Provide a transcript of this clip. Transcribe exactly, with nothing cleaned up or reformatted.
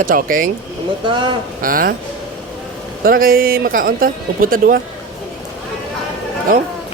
Chokeng? Ano ta? Ha? Tara kay makaon ta. Upo ta duwa. Oh.